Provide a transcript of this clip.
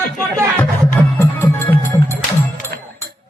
போட்டேன்.